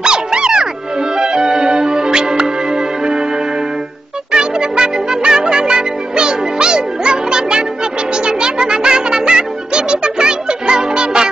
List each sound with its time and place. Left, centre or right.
0.0 s music: centre
4.3 s music: right